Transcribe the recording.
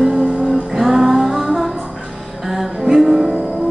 Comes a